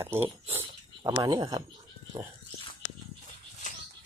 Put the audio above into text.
นี้ ประมาณนี้ครับ